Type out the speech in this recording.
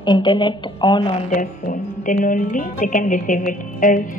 internet on their phone. Then only they can receive it. Else